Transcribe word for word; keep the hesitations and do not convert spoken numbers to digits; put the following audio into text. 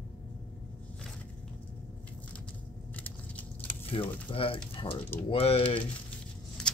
Peel it back part of the way.